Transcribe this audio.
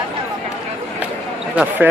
Da